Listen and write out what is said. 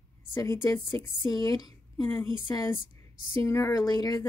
So he did succeed. And then he says, sooner or later,